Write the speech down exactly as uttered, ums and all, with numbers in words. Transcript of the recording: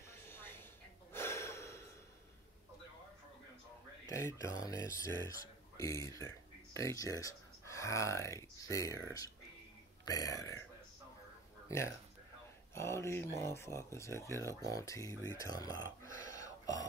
They don't exist either. They just hide theirs better. Now, all these motherfuckers that get up on T V talking about, uh,